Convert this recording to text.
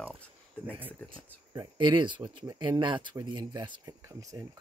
That makes the difference. Right. It is what's, and that's where the investment comes in.